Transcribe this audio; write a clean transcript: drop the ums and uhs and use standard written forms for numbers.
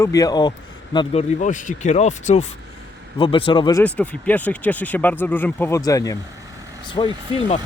O nadgorliwości kierowców wobec rowerzystów i pieszych cieszy się bardzo dużym powodzeniem. W swoich filmach.